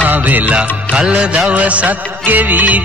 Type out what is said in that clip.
වෙලා කල දවසත් ගෙවි.